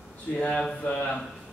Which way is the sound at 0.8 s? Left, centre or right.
Left.